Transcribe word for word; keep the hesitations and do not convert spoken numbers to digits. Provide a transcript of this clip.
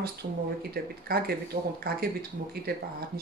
თუ მოვეკიდებით გაგებით, ოღონდ გაგებით მოკიდება არ.